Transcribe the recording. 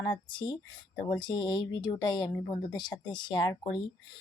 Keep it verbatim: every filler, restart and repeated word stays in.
বানাচ্ছি। তো বলছি এই ভিডিওটাই আমি বন্ধুদের সাথে শেয়ার করি।